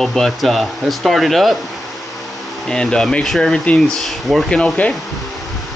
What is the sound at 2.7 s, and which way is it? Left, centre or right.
Speech, centre.